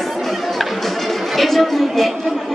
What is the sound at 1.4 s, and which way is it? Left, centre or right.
Speech, centre.